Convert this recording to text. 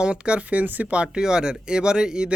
চমৎকার fancy party ওয়ারের এবারে ঈদে।